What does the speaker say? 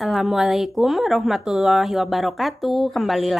Assalamualaikum warahmatullahi wabarakatuh. Kembali